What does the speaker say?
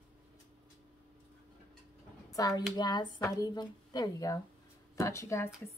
Sorry, you guys, it's not even. There you go. Thought you guys could